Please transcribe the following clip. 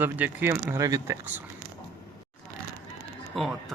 Завдяки гравітексу. От.